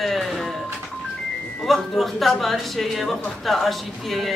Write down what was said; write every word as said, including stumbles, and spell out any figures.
Wext wexta barişê ye, wext wexta aşîtiyê ye.